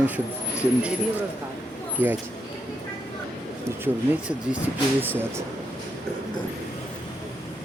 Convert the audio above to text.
75. І чорниця 250.